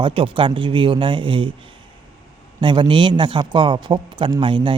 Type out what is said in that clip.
อจบการรีวิว ในวันนี้นะครับ ก็พบกันใหม่ใน